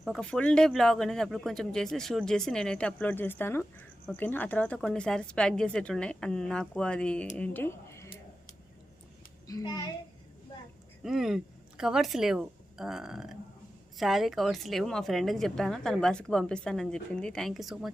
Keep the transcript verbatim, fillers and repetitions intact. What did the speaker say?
ఒక full day blog అనేది అప్పుడు కొంచెం చేసి షూట్ చేసి నేనైతే అప్లోడ్ చేస్తాను, ఓకేనా? ఆ తర్వాత కొన్ని శారీస్ ప్యాక్ చేసేటి ఉన్నాయి. నాకు అది ఏంటి, కవర్స్ లేవు, శారీ కవర్స్ లేవు. మా ఫ్రెండ్కి చెప్పాను, తను బస్సుకు పంపిస్తానని చెప్పింది. Thank you so much.